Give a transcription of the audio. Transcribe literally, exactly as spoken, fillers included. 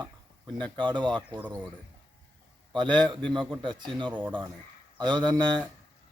Punnakkad Vakkode road പല ദിമക്കും touch ചെയ്യുന്ന റോഡാണ്. അതുപോലെ തന്നെ.